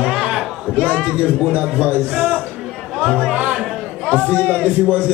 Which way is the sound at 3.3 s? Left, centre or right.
Right.